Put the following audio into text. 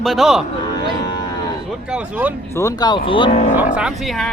เบอร์โทร 090 090 2345